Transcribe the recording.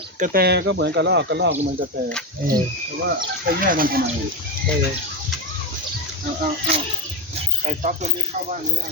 กระแตก็เหมือนกระรอกกระรอกก็เหมือนกระแต เออ แต่ว่าไปแยกมันทำไม เออ เอาไก่ต๊อกตัวนี้เข้าบ้านไม่ได้